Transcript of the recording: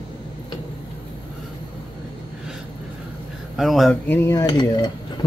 I don't have any idea.